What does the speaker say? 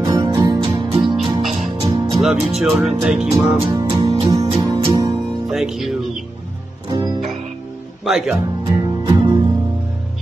Love you, children. Thank you, Mom. Thank you, Micah.